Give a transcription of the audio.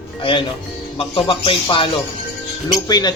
Ayan, no. Back to back pa yung palo. Blue pail at